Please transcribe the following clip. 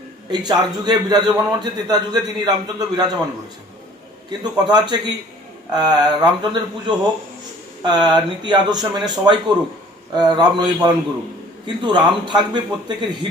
এই চার যুগে বিরাজমান হচ্ছে, ত্রেতা যুগে তিনি রামচন্দ্র বিরাজমান করেছেন। কিন্তু কথা হচ্ছে কি, রামচন্দ্রের পুজো হোক, নীতি আদর্শ মেনে সবাই করুক, রামনবমী পালন করুক, কিন্তু রাম থাকবে প্রত্যেকের।